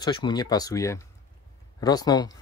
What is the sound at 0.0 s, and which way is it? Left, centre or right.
Speech, centre.